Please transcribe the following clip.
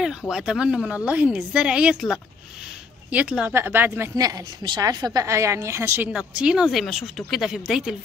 وأتمنى من الله ان الزرع يطلع بقى بعد ما اتنقل. مش عارفه بقى يعني إحنا شيلنا الطينه زي ما شفتوا كده في بداية.